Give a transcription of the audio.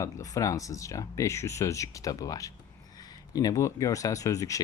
Adlı Fransızca 500 sözcük kitabı var. Yine bu görsel sözlük.